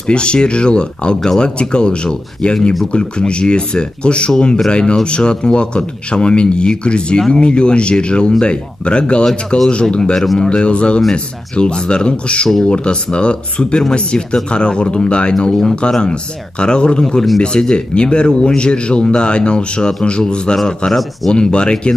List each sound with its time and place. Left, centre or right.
0.0 s speech: left